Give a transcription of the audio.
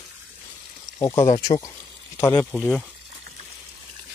O kadar çok talep oluyor.